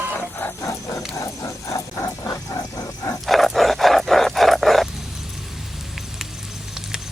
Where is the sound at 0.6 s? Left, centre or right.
Left.